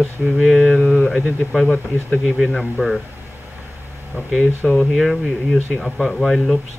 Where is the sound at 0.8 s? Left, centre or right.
Left.